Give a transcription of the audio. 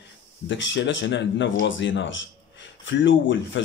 داكشي علاش هنا عندنا voisinage. في الأول.